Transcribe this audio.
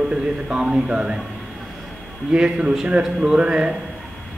के ज़रिए से काम नहीं कर रहे हैं। ये सोल्यूशन एक्सप्लोरर है।